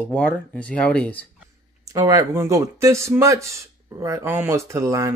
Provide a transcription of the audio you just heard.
Water and see how it is. All right, we're gonna go with this much, right almost to the line.